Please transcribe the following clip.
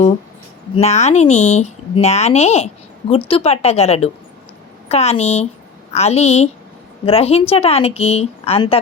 జ్ఞానిని జ్ఞానే గుర్తుపట్టగలడు. కాని అలీ గ్రహించటానికి అంత.